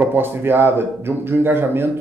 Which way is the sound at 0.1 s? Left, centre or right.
Right.